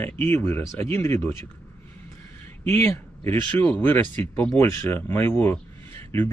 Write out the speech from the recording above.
И вырос один рядочек. И решил вырастить побольше моего любимого.